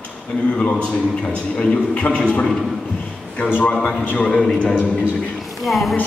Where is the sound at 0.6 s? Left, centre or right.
Centre.